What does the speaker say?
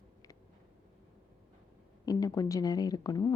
இன்னும் கொஞ்ச நேரம் இருக்கணும்.